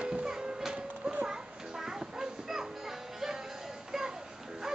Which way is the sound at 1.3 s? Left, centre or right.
Centre.